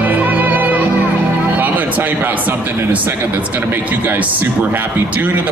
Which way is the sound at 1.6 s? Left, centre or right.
Right.